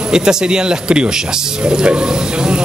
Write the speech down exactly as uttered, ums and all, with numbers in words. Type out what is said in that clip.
Estas serían las criollas. Perfecto.